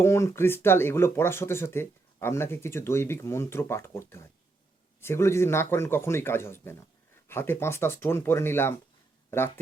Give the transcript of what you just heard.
Stone, crystal এগুলো পড়ার সাথে সাথে আপনাকে কিছু দৈবিক মন্ত্র পাঠ করতে হয়। সেগুলো যদি না করেন কখনোই কাজ আসবে না। হাতে 5টা স্টোন পরে নিলাম, রাত্রি।